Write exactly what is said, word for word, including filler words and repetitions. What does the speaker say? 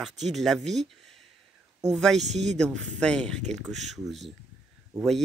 Partie de la vie. On va essayer d'en faire quelque chose. Vous voyez?